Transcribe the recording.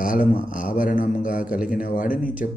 కాలము ఆభరణముగా కలిగిన వాడిని చెప్పు.